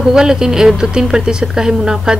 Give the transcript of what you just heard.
हुआ, लेकिन 2-3% का ही मुनाफा।